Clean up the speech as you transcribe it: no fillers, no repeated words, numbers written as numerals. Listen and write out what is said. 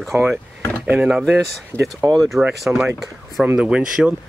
Call it. And then now this gets all the direct sunlight from the windshield.